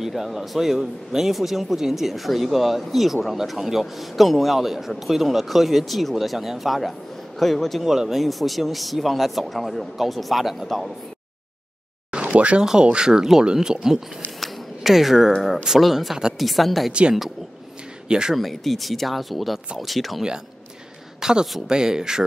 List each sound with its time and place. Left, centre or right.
0.0 s speech: centre
12.1 s a sound: right
12.6 s speech: centre
14.4 s a sound: centre
15.8 s speech: centre
18.0 s speech: centre
18.3 s speech: centre
21.2 s speech: centre